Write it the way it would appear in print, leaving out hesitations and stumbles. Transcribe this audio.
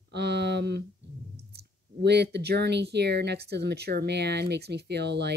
With the journey here next to the mature man makes me feel like